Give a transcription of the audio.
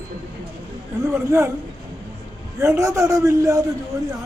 എന്ന് പറഞ്ഞാൽ ഇടതടവില്ലാതെ ജോലി.